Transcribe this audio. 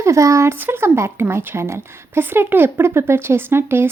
Viewers, welcome back to my channel. Pesarattu ఎప్పుడు prepare చేసినా taste.